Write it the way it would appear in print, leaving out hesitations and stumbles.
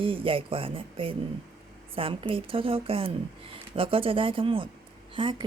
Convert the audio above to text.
ใหญ่กว่าเนี่ยเป็น 3 กลีบเท่าๆกัน เราก็จะได้ทั้งหมด 5 ก